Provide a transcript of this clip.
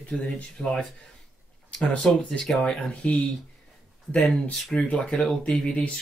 To within an inch of his life, and I sold it to this guy, and he then screwed like a little DVD.